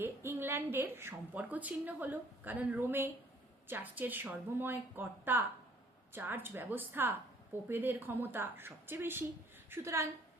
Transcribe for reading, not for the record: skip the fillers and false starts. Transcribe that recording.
ইংল্যান্ডের সম্পর্ক ছিন্ন হলো, কারণ রোমে চার্চের সর্বময় কর্তা, চার্চ ব্যবস্থা, পোপেদের ক্ষমতা সবচেয়ে বেশি। সুতরাং